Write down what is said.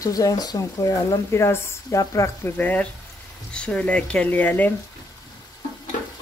Tuzu en son koyalım. Biraz yaprak biber. Şöyle ekleyelim.